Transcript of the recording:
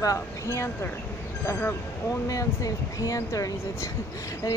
About Panther, that her old man's name's Panther, and he's a and